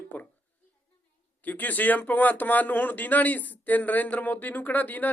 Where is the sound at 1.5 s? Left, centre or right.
Left.